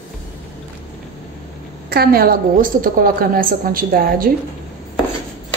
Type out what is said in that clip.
Canela a gosto, tô colocando essa quantidade.